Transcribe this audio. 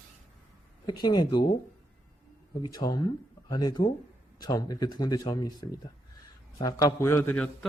패킹에도 여기 점, 안에도 점, 이렇게 두 군데 점이 있습니다. 그래서 아까 보여드렸던